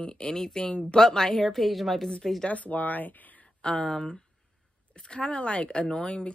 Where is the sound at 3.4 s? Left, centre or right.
Left.